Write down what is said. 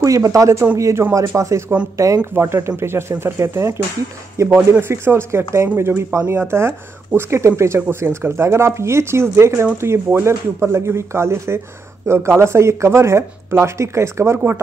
को ये बता देता हूँ कि ये जो हमारे पास है इसको हम tank water temperature sensor कहते हैं, क्योंकि ये बॉडी में फिक्स है और इसके टैंक में जो भी पानी आता है उसके टेम्परेचर को सेंस करता है। अगर आप ये चीज़ देख रहे हो तो ये बॉयलर के ऊपर लगी हुई काला सा ये कवर है प्लास्टिक का, इस कवर को हटा।